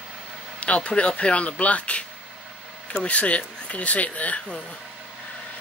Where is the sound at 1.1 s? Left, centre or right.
Left.